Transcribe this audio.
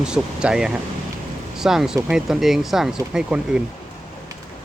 สุขใจอะฮะ สร้างสุขให้ตนเองสร้างสุขให้คนอื่น